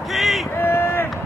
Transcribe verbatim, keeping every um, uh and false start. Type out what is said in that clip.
Keep.